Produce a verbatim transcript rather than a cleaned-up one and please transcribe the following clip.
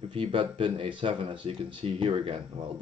V BET pin A seven, as you can see here again. Well,